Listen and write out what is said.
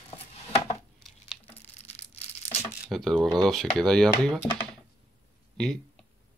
El borrador se queda ahí arriba y